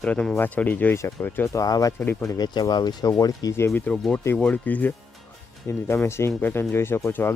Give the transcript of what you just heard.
મિત્રો, તમે વાછરડી જોઈ શકો છો. તો આ વાછરડી પણ વેચાવા આવી છે. વળકી છે મિત્રો, મોટી વળકી છે. એની તમે સિંગ પેટર્ન જોઈ શકો છો.